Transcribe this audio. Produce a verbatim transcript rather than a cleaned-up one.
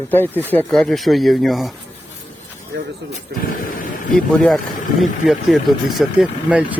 Звертайтеся, каже, що є в нього. І буряк від п'яти до десяти, мельче.